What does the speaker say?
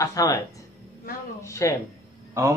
Asamet. Shame. Oh.